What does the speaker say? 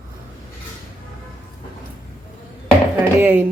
Ready అయింది.